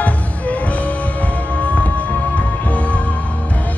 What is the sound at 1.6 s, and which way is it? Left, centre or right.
Music, left.